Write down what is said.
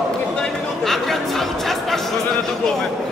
Adrian, cały czas masz Może do głowy.